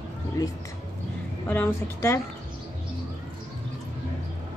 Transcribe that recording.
Listo. Ahora vamos a quitar.